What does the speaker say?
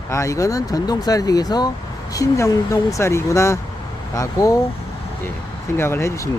아, 이거는 전동쌀이 중에서 흰 전동쌀이구나 라고 생각을 해주시면.